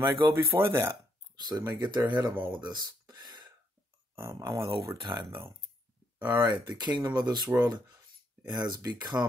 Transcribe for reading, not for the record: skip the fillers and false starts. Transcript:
Might go before that. So they might get there ahead of all of this. I want overtime, though. All right. The kingdom of this world has become.